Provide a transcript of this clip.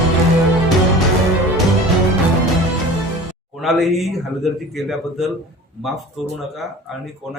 कोणालाही हलगर्जी केल्याबद्दल माफ करू नका आणि कोणा.